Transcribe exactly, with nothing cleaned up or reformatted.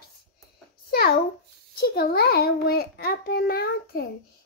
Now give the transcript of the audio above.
So Chick-a-Loo went up a mountain.